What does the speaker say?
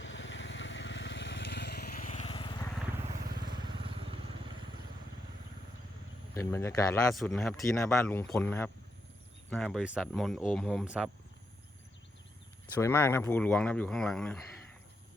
เป็นบรรยากาศล่าสุดนะครับ ที่หน้าบ้านลุงพลนะครับ หน้าบริษัทมนโอมโฮมซับ สวยมากนะภูหลวงนะครับอยู่ข้างหลังนะ